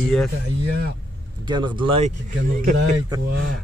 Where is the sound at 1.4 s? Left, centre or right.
Centre.